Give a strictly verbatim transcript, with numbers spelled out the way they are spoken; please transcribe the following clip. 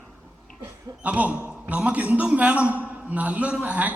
അപ്പോൾ നമുക്ക് എന്തും വേണം, നല്ലൊരു.